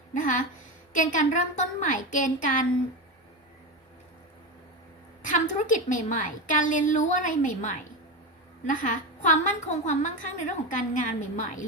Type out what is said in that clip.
นะคะ เกณฑ์การเริ่มต้นใหม่ เกณฑ์การ ทำธุรกิจใหม่ ๆ การเรียนรู้อะไรใหม่ ๆ นะคะ ความมั่นคงความมั่งคั่งในเรื่องของการงานใหม่ๆ